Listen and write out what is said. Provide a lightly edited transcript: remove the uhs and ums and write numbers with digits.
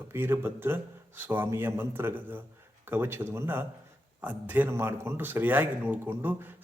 ವೀರಭದ್ರ ಸ್ವಾಮಿಯ ಮಂತ್ರದ ಕವಚವನ್ನು ಅಧ್ಯಯನ ಮಾಡಿಕೊಂಡು ಸರಿಯಾಗಿ ನೋಡಿಕೊಂಡು.